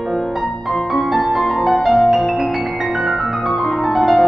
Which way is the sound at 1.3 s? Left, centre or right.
Centre.